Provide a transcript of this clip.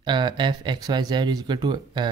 F x y z is equal to